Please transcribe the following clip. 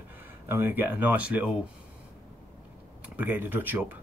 I'm going to get a nice little Brigader Dutch up.